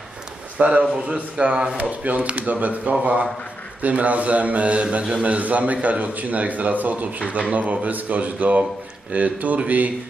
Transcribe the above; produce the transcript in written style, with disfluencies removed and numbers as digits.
Stare Oborzyska od Piątki do Betkowa. Tym razem będziemy zamykać odcinek z Racotu przez Darnowo Wyskoć do Turwi.